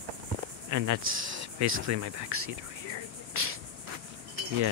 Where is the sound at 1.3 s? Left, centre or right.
Right.